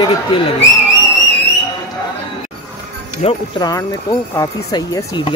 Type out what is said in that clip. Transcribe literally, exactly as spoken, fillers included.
कितनी लगी यार। उत्तरायण में तो काफ़ी सही है सीढ़ियाँ।